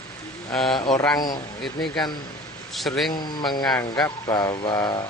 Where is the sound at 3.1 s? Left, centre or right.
Centre.